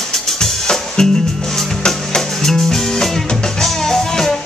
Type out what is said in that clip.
(no speech)